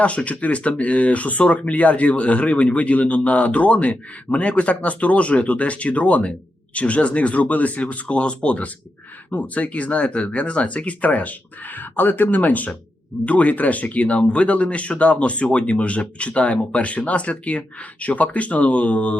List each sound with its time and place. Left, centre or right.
0.3 s speech: left